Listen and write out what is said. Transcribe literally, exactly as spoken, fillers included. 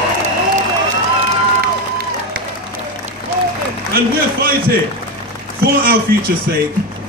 And we're fighting for our future's sake.